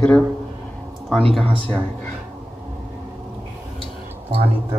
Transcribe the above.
रहे हो पानी कहाँ से आएगा, पानी तो।